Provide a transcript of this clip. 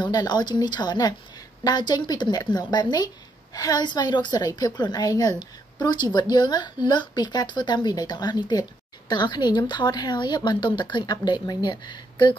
ងដែលល្អជាងនេះច្រើនណាស់ដើរចេញពីទំនាក់ទំនងបែបនេះហើយស្វែងរកសេរីភាពខ្លួនឯងទៅព្រោះជីវិតយើងលើសពីការធ្វើតាមវិន័យទាំងអស់នេះទៀត។ ទាំងអស់គ្នាខ្ញុំថតហើយបានទុំតែឃើញ update មិញនេះគឺ។